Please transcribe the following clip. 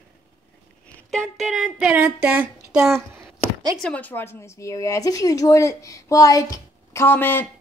Dun, dun, dun, dun, dun, dun. Thanks so much for watching this video, guys. If you enjoyed it, like, comment,